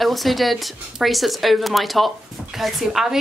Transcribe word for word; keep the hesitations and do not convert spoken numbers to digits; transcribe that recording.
I also did bracelets over my top, courtesy of Abby.